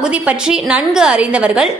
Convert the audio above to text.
பகுதி பற்றி நன்கு அறிந்தவர்கள்.